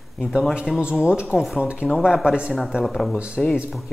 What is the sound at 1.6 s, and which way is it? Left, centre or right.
Speech, right.